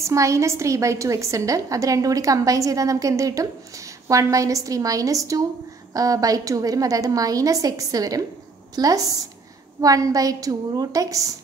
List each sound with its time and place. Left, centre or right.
0.0 s a woman's voice: right